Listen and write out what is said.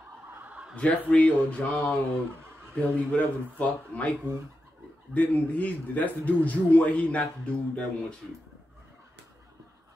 Jeffrey or John or Billy, whatever the fuck, Michael, that's the dude you want, he not the dude that wants you.